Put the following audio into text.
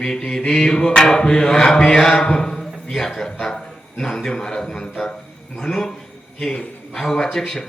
भेटे देव आपे आप, या करता नामदेव महाराज म्हणतात. म्हणून हे भाववाचक शब्द.